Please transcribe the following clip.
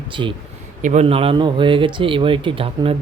দিচ্ছি। এবার নাড়ানো হয়ে গেছে। এবার একটি ঢাকনা।